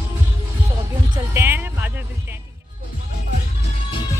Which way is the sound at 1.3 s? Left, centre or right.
Centre.